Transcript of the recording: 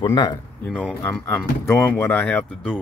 Not. You know, I'm doing what I have to do.